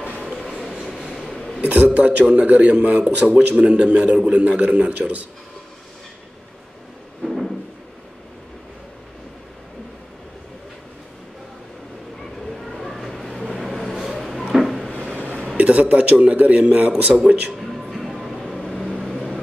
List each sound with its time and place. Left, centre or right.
0.3 s train: centre
1.1 s a sound: centre
1.6 s a man's voice: right
7.2 s a sound: centre
12.4 s vehicle: centre
14.5 s a sound: centre
15.5 s a man's voice: right
17.6 s music: centre
17.9 s vehicle: centre
19.0 s vehicle: centre